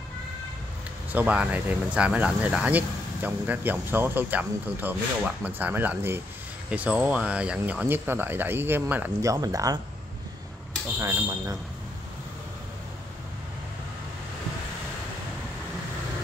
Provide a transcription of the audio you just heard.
Số 3 này thì mình xài máy lạnh thì đã nhất trong các dòng số, số chậm thường thường mấy cái quạt mình xài máy lạnh thì cái số dạng nhỏ nhất nó đẩy cái máy lạnh gió mình đã lắm. Số 2 nó mạnh hơn.